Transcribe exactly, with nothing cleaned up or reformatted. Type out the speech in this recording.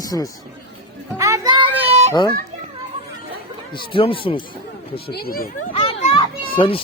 Musunuz? Erdi abi. Ha? İstiyor musunuz? Teşekkür ederim. Erdi abi. Sen.